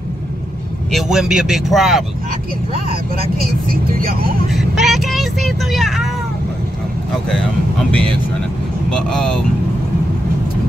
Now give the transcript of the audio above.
It wouldn't be a big problem. I can drive, but I can't see through your arm. But I can't see through your arm. Okay, I'm being extra now. But.